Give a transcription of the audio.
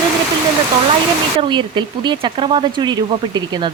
സമുദ്രനിരപ്പിൽ നിന്ന് 900 മീറ്റർ ഉയരത്തിൽ പുതിയ ചക്രവാത ചുഴി രൂപപ്പെട്ടിരിക്കുന്നത്.